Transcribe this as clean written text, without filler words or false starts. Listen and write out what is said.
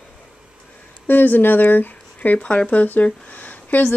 Then there's another Harry Potter poster. Here's the